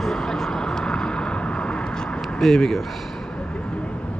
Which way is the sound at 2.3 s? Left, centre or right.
Centre.